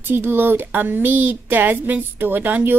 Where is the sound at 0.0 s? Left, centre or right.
Right.